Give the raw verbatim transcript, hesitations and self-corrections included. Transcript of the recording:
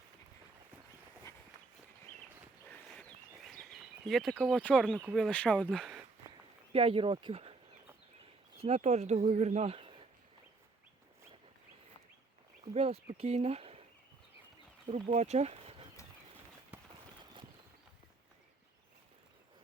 Є така во чорна кобила ще одна. П'ять років. Ціна теж договірна. Кобила спокійна, робоча.